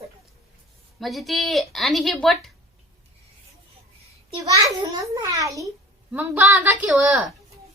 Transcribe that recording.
म्हणजे ती आणि ही बट? ती बांधूनच नाही आली. मग बांधा की व.